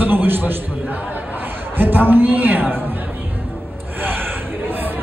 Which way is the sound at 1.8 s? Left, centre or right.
Right.